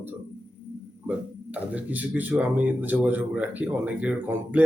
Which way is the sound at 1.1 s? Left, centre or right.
Centre.